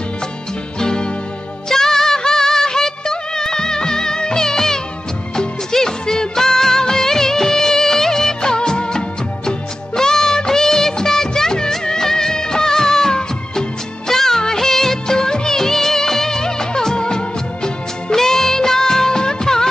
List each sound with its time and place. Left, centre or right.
0.7 s music: centre
1.7 s music of bollywood: centre
5.3 s music: centre
9.5 s music of bollywood: centre
18.1 s music of bollywood: centre